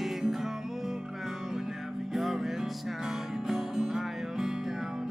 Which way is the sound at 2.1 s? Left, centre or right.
Centre.